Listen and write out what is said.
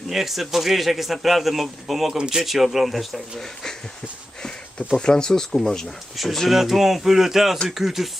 Nie chcę powiedzieć, jak jest naprawdę, bo mogą dzieci oglądać, także. To po francusku można.